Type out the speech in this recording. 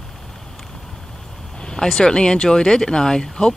I certainly enjoyed it, and I hope